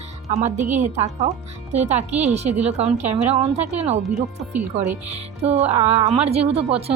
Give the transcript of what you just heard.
আমার দিকে তাকাও। তো তাকিয়ে হেসে দিল, কারণ ক্যামেরা অন থাকলে না ও বিরক্ত ফিল করে। তো আমার যেহেতু পছন্দ।